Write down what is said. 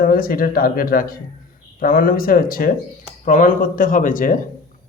আমাকে সেটা টার্গেট রাখি। প্রামাণ্য বিষয় হচ্ছে প্রমাণ করতে হবে যে।